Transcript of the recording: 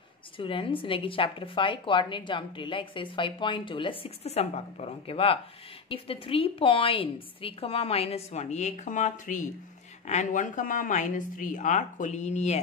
Students, இன்னைக்கு chapter 5 coordinate ஜாமெட்ரியில் exercise 5.2ல sixth some பார்க்க போகிறோம், ஓகேவா? If the three points 3 comma minus 1, a comma 3 and 1 comma minus 3 are collinear.